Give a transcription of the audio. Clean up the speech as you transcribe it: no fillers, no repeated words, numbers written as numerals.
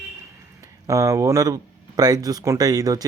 Owner price చూసుకుంటే ఇది వచ్చి.